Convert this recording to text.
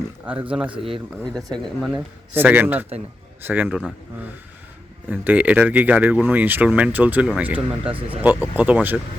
আরেকজন আছে, এটা মানে Second. ওনার, তাই না? সেকেন্ড ওনার। তো এটার কি গাড়ির কোনো ইনস্টলমেন্ট চলছিল নাকি? ইনস্টলমেন্ট আছে স্যার। কত মাসের?